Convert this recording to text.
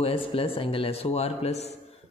S plus angle SOR plus.